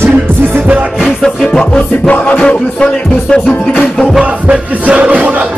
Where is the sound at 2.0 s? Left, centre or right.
Left.